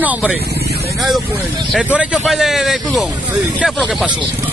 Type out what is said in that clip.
Nombre. Tú eres chofer de furgón. Sí. ¿Qué fue lo que pasó?